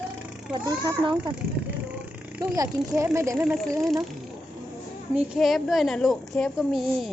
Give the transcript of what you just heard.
สวัสดีครับน้องกัน ลูกอยากกินเคฟไหมเดี๋ยวแม่มาซื้อให้เนาะ มีเคฟด้วยนะลูก เคฟก็มี